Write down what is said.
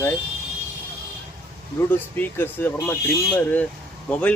Bluetooth speakers, அப்புறமா trimmer, mobile.